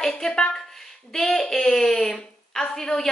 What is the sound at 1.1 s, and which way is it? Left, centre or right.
A woman's voice, centre.